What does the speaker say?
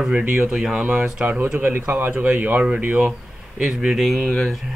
Video. तो यहाँ हमारा स्टार्ट हो चुका है, लिखा हुआ आ चुका है your video is being.